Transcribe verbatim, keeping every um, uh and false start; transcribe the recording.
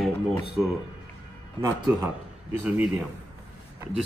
Most uh, not too hot. This is medium. This.